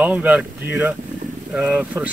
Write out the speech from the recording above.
Raamwerkdiere.